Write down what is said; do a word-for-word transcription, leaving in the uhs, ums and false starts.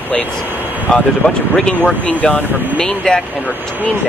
Plates. Uh, there's a bunch of rigging work being done. Her main deck and her tween deck.